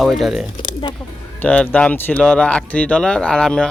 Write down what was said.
এটারে। দেখো। এটার দাম ছিল $38, আর আমি।